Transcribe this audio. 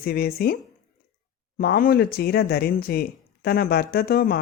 తీసివేసి మామూలు చీర ధరించి తన భర్తతో.